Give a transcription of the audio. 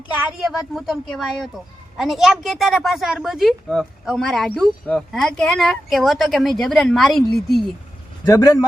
એટલે આરી વાત હું તને કહેવા આવ્યો હતો અને એમ કહેતા હતા પાછા અરબજી. હા. હવે મારે આડું. હા. હા, કે ને કે વો તો કે મેં જબરન મારીને લીધી છે. જબરન.